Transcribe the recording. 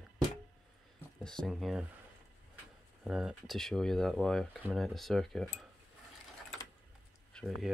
This thing here, to show you that wire coming out the circuit. It's right here.